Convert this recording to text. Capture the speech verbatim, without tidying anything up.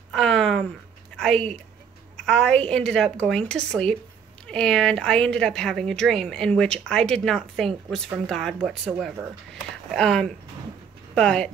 Um, I, I ended up going to sleep, and I ended up having a dream in which I did not think was from God whatsoever. Um, but